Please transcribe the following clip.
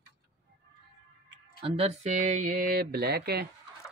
अंदर से ये ब्लैक है।